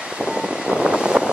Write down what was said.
(no speech)